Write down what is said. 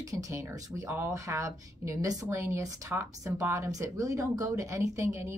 Containers. We all have, miscellaneous tops and bottoms that really don't go to anything anymore.